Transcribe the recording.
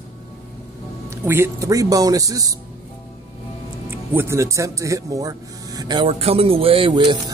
We hit 3 bonuses with an attempt to hit more, and we're coming away with